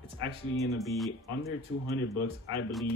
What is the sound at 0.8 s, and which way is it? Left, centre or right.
Speech, centre.